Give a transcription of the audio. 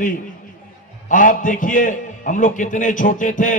आप देखिए हम लोग कितने छोटे थे।